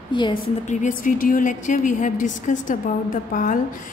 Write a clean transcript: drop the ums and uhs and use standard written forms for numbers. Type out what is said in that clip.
Yes, in the previous video lecture we have discussed about the Pal